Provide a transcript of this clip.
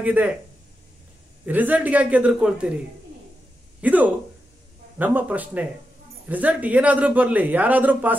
ಆಗಿದೆ. ರಿಸಲ್ಟ್ಗೆ ಯಾಕೆ ಹೆದರ್ಕೊಳ್ತೀರಿ? ಇದು ನಮ್ಮ ಪ್ರಶ್ನೆ. ರಿಸಲ್ಟ್ ಏನಾದರೂ ಬರಲಿ, ಯಾರಾದರೂ ಪಾಸ್.